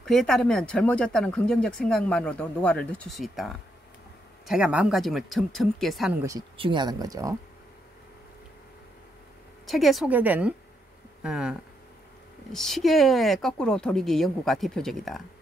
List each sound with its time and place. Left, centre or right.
0.0 s speech: centre
6.2 s speech: centre
9.7 s speech: centre
12.5 s speech: centre